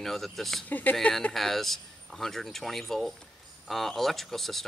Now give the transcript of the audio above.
You know that this van has 120 volt electrical system.